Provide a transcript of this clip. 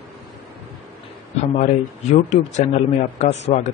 हमारे YouTube channel में आपका स्वागत।